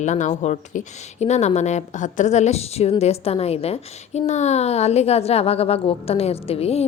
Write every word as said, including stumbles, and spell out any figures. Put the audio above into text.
ನಾವು ಹೊರಟ್ವಿ. ಇನ್ನು ನಮ್ಮನೆ ಹತ್ತಿರದಲ್ಲೇ ಶಿವನ ದೇವಸ್ಥಾನ ಇದೆ. ಇನ್ನು ಅಲ್ಲಿಗಾದರೆ ಅವಾಗವಾಗ ಹೋಗ್ತಾನೆ ಇರ್ತೀವಿ.